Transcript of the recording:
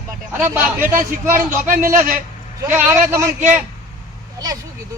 અરે બાપ બેટા શીખવાડીને ધોપે મેલે છે કે આવે એટલે મને કે. એટલે શું કીધું?